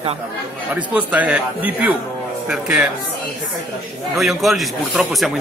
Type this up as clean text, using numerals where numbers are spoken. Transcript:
La risposta è di più, perché noi oncologi purtroppo siamo in